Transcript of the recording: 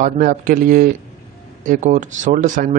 आज मैं आपके लिए एक और सोल्ड असाइनमेंट।